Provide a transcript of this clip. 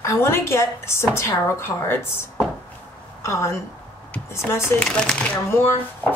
I want to get some tarot cards on this message. Let's hear more.